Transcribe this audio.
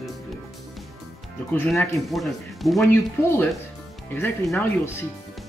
The Cozonac important. But when you pull it, exactly now you'll see.